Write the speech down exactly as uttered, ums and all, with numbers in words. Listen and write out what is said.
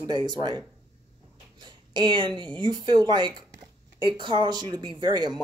Days, right? And you feel like it caused you to be very emotional.